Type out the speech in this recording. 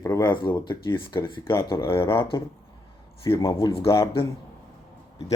Привезли отакий скарифікатор-аератор фірма Wolfgarden. Йде.